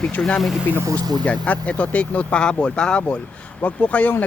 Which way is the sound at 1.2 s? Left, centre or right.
Left.